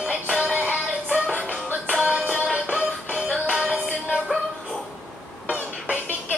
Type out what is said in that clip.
알잖아 attitude 뭐 더 어쩌라고. The loudest in the room. Baby, get.